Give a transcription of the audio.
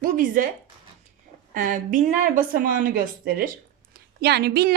Bu bize binler basamağını gösterir. Yani binler.